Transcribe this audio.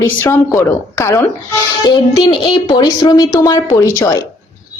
পরিশ্রম করো, কারণ একদিন এই পরিশ্রমই তোমার পরিচয়।